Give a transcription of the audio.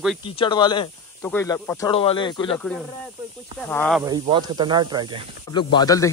कोई कीचड़ वाले हैं तो कोई पत्थरों वाले हैं, कोई लकड़ी। हाँ भाई बहुत खतरनाक ट्रैक है। आप लोग बादल देखें।